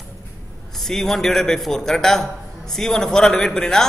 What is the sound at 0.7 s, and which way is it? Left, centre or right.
A man's voice, centre.